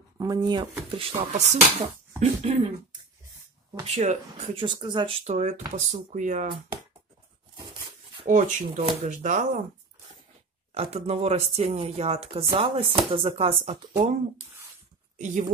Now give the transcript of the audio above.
Мне пришла посылка. Вообще, хочу сказать, что эту посылку я очень долго ждала. От одного растения я отказалась. Это заказ от ОМ. Его